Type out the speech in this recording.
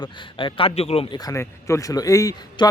কার্যক্রম এখানে চলছিল। এই।